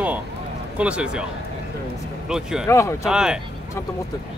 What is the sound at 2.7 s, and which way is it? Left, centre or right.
Speech, centre.